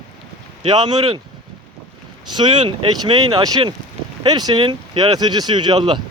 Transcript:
Yağmurun, suyun, ekmeğin, aşın hepsinin yaratıcısı Yüce Allah.